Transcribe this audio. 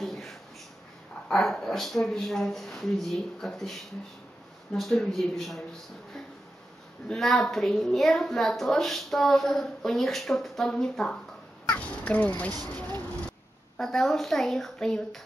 А что обижает людей, как ты считаешь? На что люди обижаются? Например, на то, что у них что-то там не так. Грубость. Потому что их бьют.